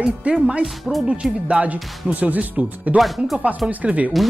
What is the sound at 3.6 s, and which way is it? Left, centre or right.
Speech, right.